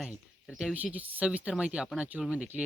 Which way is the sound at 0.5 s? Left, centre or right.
Centre.